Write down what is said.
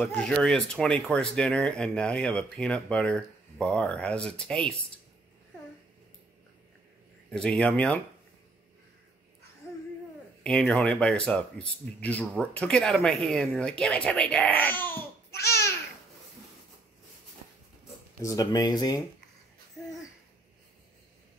Luxurious 20-course dinner, and now you have a peanut butter bar. How does it taste? Is it yum yum? And you're holding it by yourself. You just took it out of my hand, and you're like, give it to me, Dad! Is it amazing?